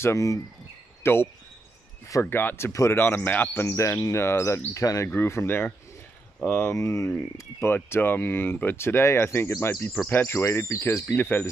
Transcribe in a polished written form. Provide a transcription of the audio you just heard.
Some dope forgot to put it on a map, and then that kind of grew from there. But today I think it might be perpetuated because Bielefeld is